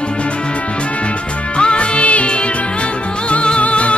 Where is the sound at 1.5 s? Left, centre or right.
Left.